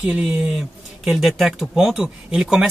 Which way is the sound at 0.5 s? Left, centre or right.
Centre.